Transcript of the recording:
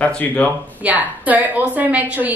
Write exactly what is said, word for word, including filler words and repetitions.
That's you, girl. Yeah. So also make sure you